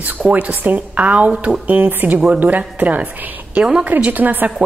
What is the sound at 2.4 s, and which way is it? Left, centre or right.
A woman's voice, right.